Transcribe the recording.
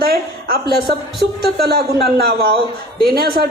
आहे. आपल्या सुप्त कलागुणांना वाव देण्यासाठी.